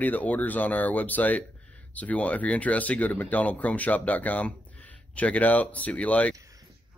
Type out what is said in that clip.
The order's on our website. So if you're interested, go to mcdonaldchromeshop.com. Check it out, see what you like.